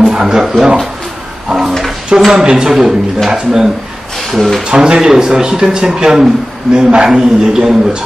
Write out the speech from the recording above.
반갑고요. 조그만 벤처기업입니다. 하지만 전 세계에서 히든 챔피언을 많이 얘기하는 것처럼.